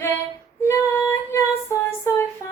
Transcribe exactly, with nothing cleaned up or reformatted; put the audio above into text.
Re, la, la, sol, sol, fa.